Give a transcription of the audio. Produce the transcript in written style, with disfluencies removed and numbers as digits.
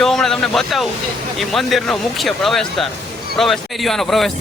જો હમણાં તમને બતાવું એ મંદિરનો મુખ્ય પ્રવેશદ્વાર, પ્રવેશ એરિયાનો પ્રવેશ.